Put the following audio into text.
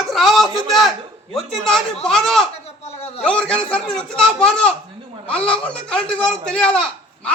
రావాల్సిందే. వచ్చిందా నీ పాను? ఎవరికైనా సరే మీరు వచ్చిందా పాను? మళ్ళా కూడా కరెంటు వివరం తెలియాలా?